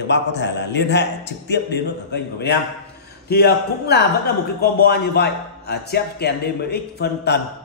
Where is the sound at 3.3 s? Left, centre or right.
Left.